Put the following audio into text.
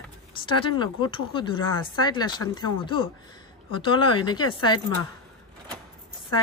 སི་ཊར་ཊིང་ལ་མགོ་འཁྲུག་གི་འདུག་ར། སའིཌ་ལ་ཤན་འཐེན་འོ་འདུག་འོ་ཏོ་ལ་ཡིན་ན་ཀྱེ་སའིཌ་མ།